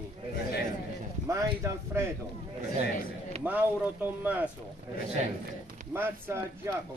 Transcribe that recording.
Presente. Maida Alfredo. Presente. Mauro Tommaso. Presente. Mazza Giacomo.